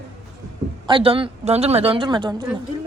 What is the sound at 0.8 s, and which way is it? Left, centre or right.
A woman's voice, centre.